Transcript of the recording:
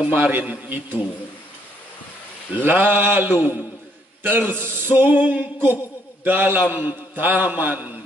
Kemarin itu, lalu tersungkup dalam taman.